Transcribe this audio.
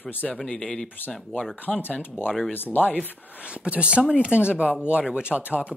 We're 70 to 80% water content. Water is life. But there's so many things about water, which I'll talk